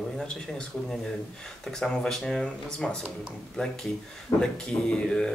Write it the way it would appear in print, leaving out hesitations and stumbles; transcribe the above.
Bo inaczej się nie schudnie. Nie. Tak samo właśnie z masą. Lekki.